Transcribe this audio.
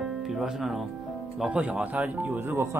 比如说是那种老破小，它有这个患。